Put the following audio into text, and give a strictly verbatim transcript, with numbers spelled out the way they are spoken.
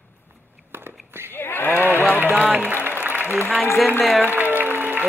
Oh, well done. He hangs in there.